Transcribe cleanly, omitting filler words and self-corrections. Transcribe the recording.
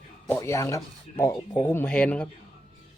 เปาะยางครับเปาะหุ้มแฮนด์นะครับ